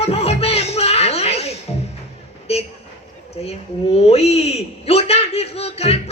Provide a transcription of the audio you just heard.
พ่อคนแม่มึงเหรอ เฮ้ย เด็กใจเย็น โอ้ย หยุดนะนี่คือการ